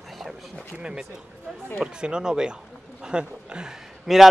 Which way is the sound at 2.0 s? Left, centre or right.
Centre.